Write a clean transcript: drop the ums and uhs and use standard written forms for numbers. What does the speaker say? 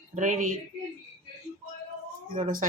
Ready. இதோட.